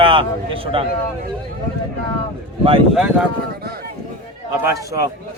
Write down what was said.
150 টাকা। 2200।